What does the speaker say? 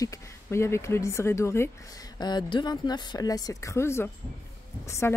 Vous voyez, avec le liseré doré. 2,29 l'assiette creuse. Salade.